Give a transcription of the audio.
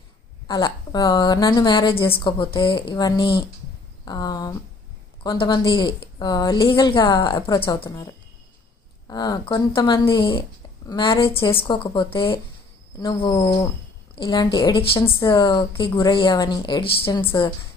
అలా నన్ను మ్యారేజ్ చేసుకోకపోతే ఇవన్నీ కొంతమంది లీగల్గా అప్రోచ్ అవుతున్నారు. కొంతమంది మ్యారేజ్ చేసుకోకపోతే నువ్వు ఇలాంటి ఎడిక్షన్స్కి గురయ్యావని, ఎడిక్షన్స్.